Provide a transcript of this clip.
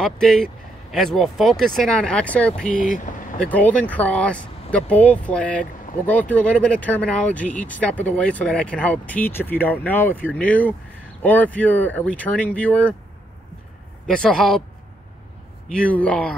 Update as we'll focus in on XRP, the golden cross, the bull flag. We'll go through a little bit of terminology each step of the way so that I can help teach if you don't know, if you're new, or if you're a returning viewer. This will help you.